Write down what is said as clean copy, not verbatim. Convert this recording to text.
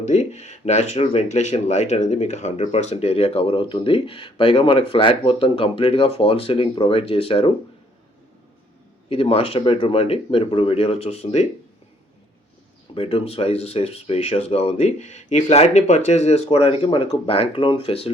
ఉంది. Natural ventilation light అనేది మీకు 100% ఏరియా కవర్ అవుతుంది. పైగా మనకు ఫ్లాట్ మొత్తం కంప్లీట్గా fall ceiling provide చేశారు. ఇది మాస్టర్ బెడ్రూమ్ అండి. మీరు ఇప్పుడు వీడియోలో చూస్తుంది. బెడ్రూమ్ సైజు స్పేషియస్గా ఉంది. ఈ ఫ్లాట్ని పర్చేస్ చేసుకోవడానికి మనకు bank loan facility.